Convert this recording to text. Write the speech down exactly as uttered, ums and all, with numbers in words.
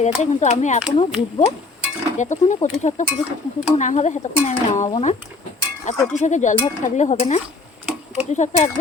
গেছে, কিন্তু আমি এখনও ঘুটবো। যতক্ষণে কচু শাকটা পুরো শুকনো শুকনো না হবে ততক্ষণ আমি নামাবো না। আর কচু শাকে জল ভাব থাকলে হবে না, কচু শাকটা একদম।